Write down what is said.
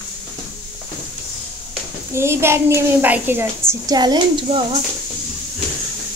এই ব্যাগ নিয়ে আমি বাইকে যাচ্ছি, ট্যালেন্ট বাবা।